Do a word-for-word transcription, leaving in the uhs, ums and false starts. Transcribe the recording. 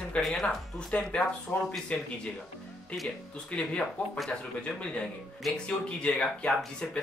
करेंगे ना तो उस टाइम पे आप सौ रुपीज सेंड कीजिएगा, ठीक है, तो उसके लिए भी आपको पचास रुपए जो मिल जाएंगे। मेक श्योर कीजिएगा कि आप जिसे।